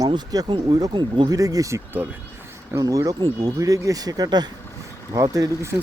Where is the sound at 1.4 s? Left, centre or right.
Right.